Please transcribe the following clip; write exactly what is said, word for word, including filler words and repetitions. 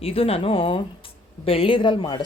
ಇದು ನಾನು ಬೆಳ್ಳಿದ್ರಲ್ಲಿ ಮಾಡಿಸ್.